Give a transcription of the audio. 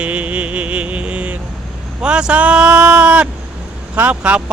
ง ว่าซั่น ครับ ครับ